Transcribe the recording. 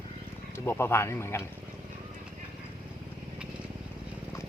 ระบบเผาผลาญไม่เหมือนกัน